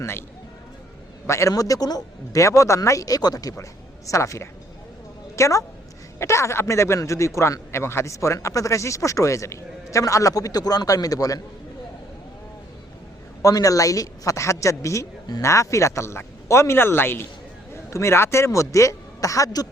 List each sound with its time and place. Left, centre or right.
0.0 s speech: left
1.3 s a woman's voice: left
3.6 s a woman's voice: left
13.4 s a woman's voice: left